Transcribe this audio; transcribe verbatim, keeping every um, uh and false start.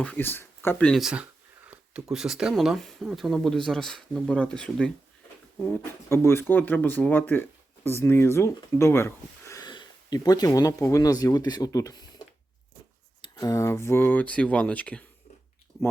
Із капельниці таку систему, да? От воно буде зараз набирати сюди. От. Обов'язково треба заливати знизу до верху. І потім воно повинно з'явитись отут, е, в цій ванночці.